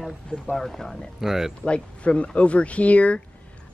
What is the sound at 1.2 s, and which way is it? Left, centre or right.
Speech, centre.